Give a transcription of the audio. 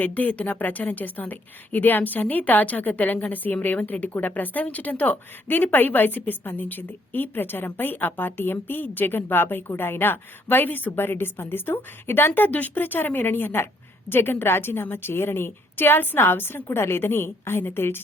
పెద్ద ఎత్తున ప్రచారం చేస్తోంది. ఇదే అంశాన్ని తాజాగా తెలంగాణ సీఎం రేవంత్ రెడ్డి కూడా ప్రస్తావించడంతో దీనిపై వైసీపీ స్పందించింది. ఈ ప్రచారంపై ఆ పార్టీ ఎంపీ జగన్ బాబాయ్ కూడా అయిన వైవీ సుబ్బారెడ్డి స్పందిస్తూ ఇదంతా దుష్ప్రచారమేనని అన్నారు. జగన్ రాజీనామా చేయరని, చేయాల్సిన అవసరం కూడా లేదని ఆయన తేల్చి.